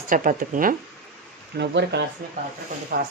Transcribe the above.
ஃபாஸ்ட்டாக பார்த்துக்குங்க. நான் ஒவ்வொரு கலர்ஸுமே பார்க்குறேன், கொஞ்சம் ஃபாஸ்ட்.